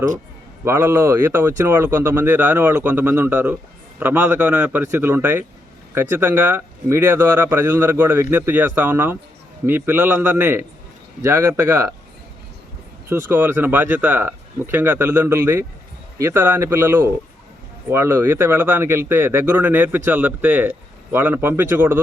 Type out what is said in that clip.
వాళ్ళల్లో ఈత వచ్చిన వాళ్ళు కొంతమంది, రాని వాళ్ళు కొంతమంది ఉంటారు. ప్రమాదకరమైన పరిస్థితులు ఉంటాయి. ఖచ్చితంగా మీడియా ద్వారా ప్రజలందరికీ కూడా విజ్ఞప్తి చేస్తూ ఉన్నాం, మీ పిల్లలందరినీ జాగ్రత్తగా చూసుకోవాల్సిన బాధ్యత ముఖ్యంగా తల్లిదండ్రులది. ఈత రాని పిల్లలు వాళ్ళు ఈత వెళతానికి వెళ్తే దగ్గరుండి నేర్పించాలి తప్పితే వాళ్ళని పంపించకూడదు.